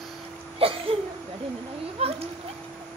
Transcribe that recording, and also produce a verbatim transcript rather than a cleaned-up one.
වැටෙන්න නම් එපා.